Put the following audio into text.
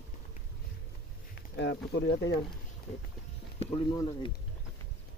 Putulin natin yan. Putulin muna natin.